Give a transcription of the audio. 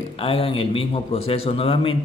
Hagan el mismo proceso nuevamente.